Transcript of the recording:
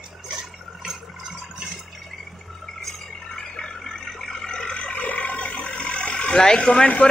Like comment করে।